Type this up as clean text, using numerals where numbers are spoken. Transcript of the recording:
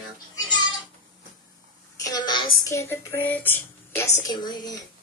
Can I mask the bridge? Yes, okay, muy bien.